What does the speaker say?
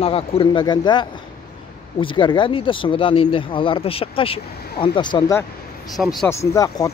Күренмәгәндә үзгәргән иде, соңдан инде алар да чыккач, анда-санда самсасында.